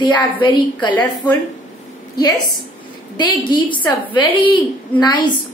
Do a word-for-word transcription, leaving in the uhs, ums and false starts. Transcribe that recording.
They are very colorful. Yes, they gives a very nice.